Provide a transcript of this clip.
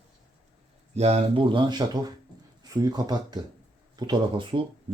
Yani buradan shut off suyu kapattı. Bu tarafa su.